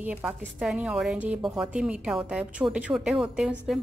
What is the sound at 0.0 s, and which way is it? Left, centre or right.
A woman's voice, centre.